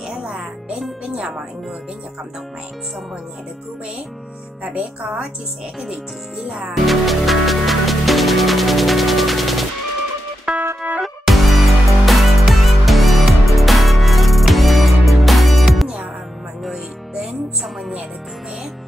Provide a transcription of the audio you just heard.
Là bé nhờ mọi người, bé nhờ cộng đồng mạng xông vào nhà để cứu bé. Và bé có chia sẻ cái địa chỉ là nhờ mọi người đến xông vào nhà để cứu bé.